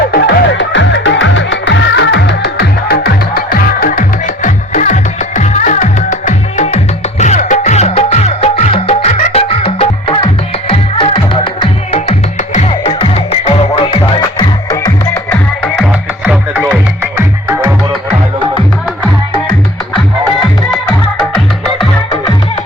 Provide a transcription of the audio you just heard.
বড় বড় ডায়লগ, পার্টির সামনে তো বড় বড় ডায়লগ।